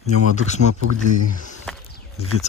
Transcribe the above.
Eu mă duc să mă apuc de vița.